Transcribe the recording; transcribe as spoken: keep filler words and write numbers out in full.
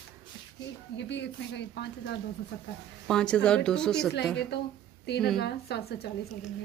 इसकी ये भी इतने का पाँच हज़ार दो सौ सत्तर। पाँच हज़ार दो सौ सत्तर। लेंगे तो तीन हज़ार सात सौ चालीस हो जाएंगे।